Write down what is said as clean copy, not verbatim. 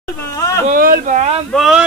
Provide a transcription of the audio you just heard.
बोल बम। बोल।